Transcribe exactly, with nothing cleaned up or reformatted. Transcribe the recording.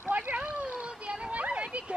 Watch out! The other one might be.